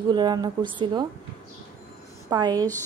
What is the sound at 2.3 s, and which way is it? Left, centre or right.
Speech, centre.